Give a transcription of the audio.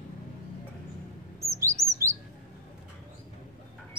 (no speech)